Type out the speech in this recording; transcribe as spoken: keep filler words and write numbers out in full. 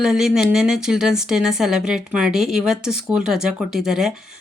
ಅಲ್ಲಿ ನಿನ್ನೆನೆ children's ಡೇನ celebrate ಮಾಡಿ ಇವತ್ತು ಸ್ಕೂಲ್ ರಜಾ ಕೊಟ್ಟಿದ್ದಾರೆ.